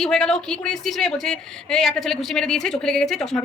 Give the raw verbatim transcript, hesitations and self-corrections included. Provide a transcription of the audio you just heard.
হয়ে গেল, কি করে এসেছিস রে? বলছে এই একটা ছেলে ঘুষি মেরে দিয়েছে, চোখে লেগে গেছে, চশমা।